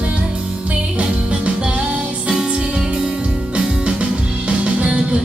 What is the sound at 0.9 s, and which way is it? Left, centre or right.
Music, right.